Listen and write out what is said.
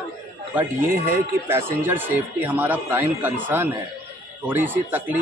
But ये है कि पैसेंजर सेफ्टी हमारा प्राइम कंसर्न है। थोड़ी सी तकलीफ।